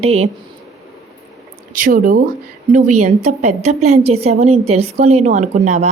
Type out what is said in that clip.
చూడు, నువ్వు ఎంత పెద్ద ప్లాన్ చేసావో నేను తెలుసుకోలేను అనుకున్నావా?